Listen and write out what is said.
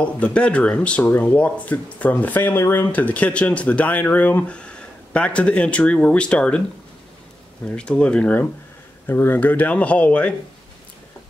The bedroom. So we're going to walk from the family room to the kitchen to the dining room, back to the entry where we started. There's the living room. And we're going to go down the hallway.